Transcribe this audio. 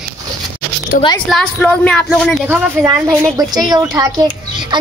तो guys last vlog में आप लोगों ने देखा होगा फैजान भाई ने एक बच्चे को उठा के।